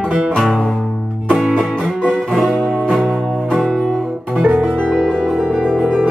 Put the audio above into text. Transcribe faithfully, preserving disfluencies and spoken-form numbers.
(no speech)